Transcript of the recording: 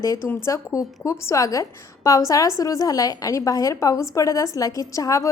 तुमचं खूप खूप स्वागत. पावसाळा सुरू झालाय आणि बाहेर पाऊस पडत असला की चहा.